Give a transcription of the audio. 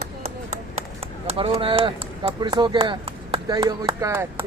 頑張ろうね。がっぷり総研見たいよ、もう一回。